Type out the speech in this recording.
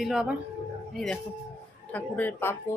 দিল আবার। এই দেখো ঠাকুরের পাপোশ।